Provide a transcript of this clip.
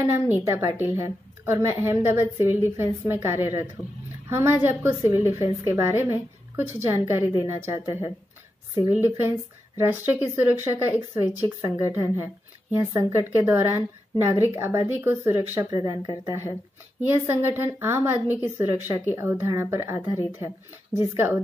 नाम नीता पाटिल है और मैं अहमदाबाद सिविल डिफेंस में कार्यरत हूँ। हम आज आपको सिविल डिफेंस के बारे में कुछ जानकारी देना चाहते हैं। सिविल डिफेंस राष्ट्र की सुरक्षा का एक स्वैच्छिक संगठन है। यह संकट के दौरान नागरिक आबादी को सुरक्षा प्रदान करता है। यह संगठन आम आदमी की सुरक्षा की अवधारणा पर आधारित है, जिसका।